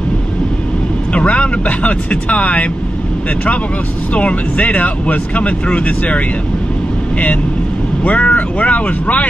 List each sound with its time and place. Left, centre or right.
1.1 s speech: left
4.1 s speech: left
8.0 s speech: left